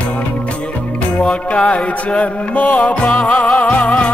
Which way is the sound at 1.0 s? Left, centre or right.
Left.